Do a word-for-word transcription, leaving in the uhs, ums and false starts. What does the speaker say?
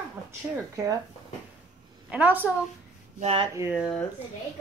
My chair, cat. And also, That is.